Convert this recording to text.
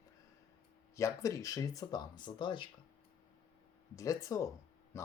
Як вирішується дана задачка? Для цього